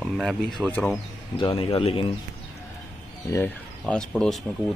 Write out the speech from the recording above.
मैं भी सोच रहा हूँ जाने का, लेकिन ये आस पड़ोस में कबूतर।